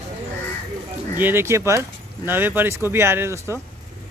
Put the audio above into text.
ये देखिए पर नवे पर इसको भी आ रहे हैं दोस्तों।